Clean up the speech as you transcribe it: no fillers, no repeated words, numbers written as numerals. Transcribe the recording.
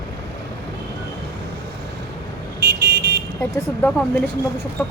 ह्याचंसुद्धा combination बघू शकता.